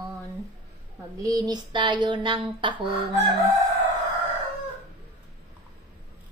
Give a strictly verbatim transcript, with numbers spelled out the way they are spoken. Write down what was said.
Maglinis tayo ng tahong.